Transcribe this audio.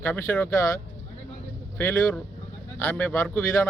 Commissioner యొక్క failure, ఆమె work విధానం.